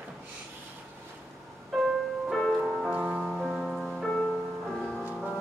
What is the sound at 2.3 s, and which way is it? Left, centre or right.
Music, centre.